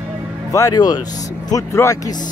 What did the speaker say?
Vários food trucks.